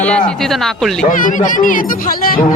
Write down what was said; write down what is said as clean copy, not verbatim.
তুই তো না করলি। আমি জানি এত ভালো।